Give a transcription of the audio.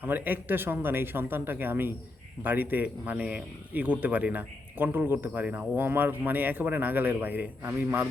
আমার একটা সন্তান, এই সন্তানটাকে আমি বাড়িতে মানে করতে পারি না, কন্ট্রোল করতে পারি না। ও আমার মানে একেবারে নাগালের বাইরে। আমি।